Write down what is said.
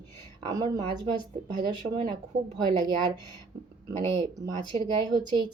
আমার মাছ ভাজার সময় না খুব ভয় লাগে। আর মানে মাছের গায়ে হচ্ছে এই।